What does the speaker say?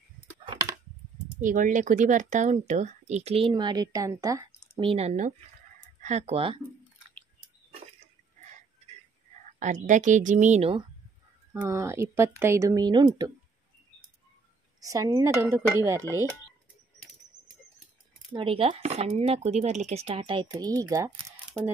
ಈಗ ಒಳ್ಳೆ ಕುದಿ ಬರ್ತಾ ಉಂಟು. ಈ ಕ್ಲೀನ್ ಮಾಡಿಟ್ಟಂಥ ಮೀನನ್ನು ಹಾಕುವ. ಅರ್ಧ kg ಮೀನು, 25 ಮೀನುಂಟು. ಸಣ್ಣದೊಂದು ಕುದಿ ಬರಲಿ. ನೋಡಿ, ಈಗ ಸಣ್ಣ ಕುದಿ ಬರಲಿಕ್ಕೆ ಸ್ಟಾರ್ಟ್ ಆಯಿತು. ಈಗ ಒಂದು